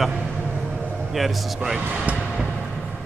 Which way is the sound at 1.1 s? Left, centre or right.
Centre.